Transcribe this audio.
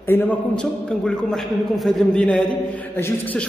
أينما كنتم كنقول لكم مرحبا بكم في هذه المدينة هذه، اجيو تكتشفوا.